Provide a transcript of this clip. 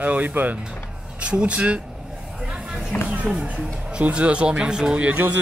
还有一本出资说明书，出资的说明书，也就是。